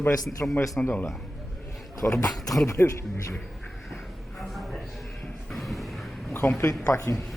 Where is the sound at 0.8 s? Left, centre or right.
Left.